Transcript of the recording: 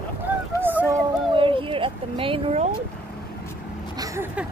So we're here at the main road.